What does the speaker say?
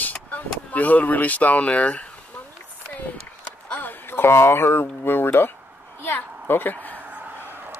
Your hood release down there. Mommy say, call her when we're done? Yeah. Okay.